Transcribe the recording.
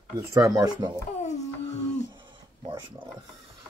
Let's try marshmallow. Marshmallow.